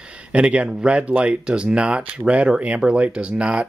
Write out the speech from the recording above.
And again, red light does not, red or amber light does not